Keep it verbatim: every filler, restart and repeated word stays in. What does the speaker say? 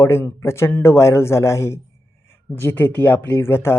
Recording प्रचंड viral झालं आहे, जिथे ती आपली व्यथा.